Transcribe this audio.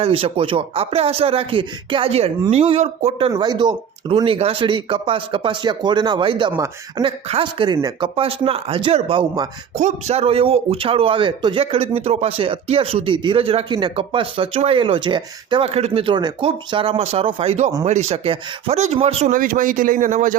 શકો છો. આપણે આશા રાખી કે આજે New York cotton વાયદો, રૂની ગાંસડી, કપાસ, કપાસિયા ખોળના વાયદામાં અને ખાસ કરીને કપાસના હાજર ભાવમાં ખૂબ સારો એવો ઉછાળો આવે, તો જે ખેડૂત મિત્રો પાસે અત્યાર સુધી ધીરજ રાખીને કપાસ સચવાયેલો છે તેવા ખેડૂત મિત્રોને ખૂબ સારામાં સારો ફાયદો મળી શકે. ફરી જ મળશું નવી જ માહિતી લઈને નવા જ.